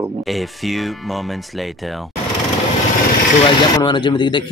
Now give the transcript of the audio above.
A few moments later. Show guys, ଆପଣମାନେ ଯେମିତିକି ଦେଖି।